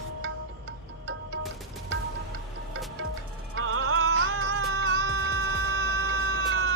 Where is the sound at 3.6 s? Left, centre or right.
Right.